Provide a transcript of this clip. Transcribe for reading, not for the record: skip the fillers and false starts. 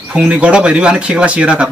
Phungni goda bai riwi ano khikla si rakha.